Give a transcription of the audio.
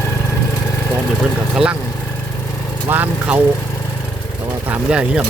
ตอนนี้เพิ่นก็กำลังหว่านข้าว แต่ว่าถามยายเฮียม